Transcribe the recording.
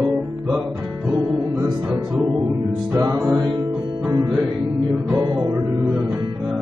Hoppat på nästa tåg, nu stanna inte för länge var du än är.